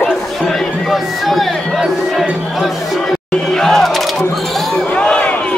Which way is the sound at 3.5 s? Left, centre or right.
Centre.